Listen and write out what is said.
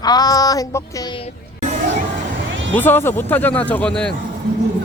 아, 행복해. 무서워서 못하잖아, 저거는.